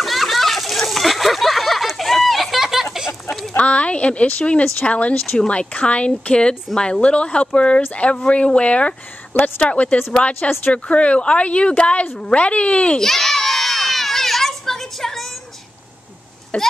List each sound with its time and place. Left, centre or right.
0.0 s splash: centre
2.6 s a sound: centre
3.5 s a woman's voice: left
13.0 s crowd: centre
16.5 s speech: left